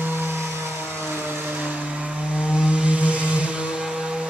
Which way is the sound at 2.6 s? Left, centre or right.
Right.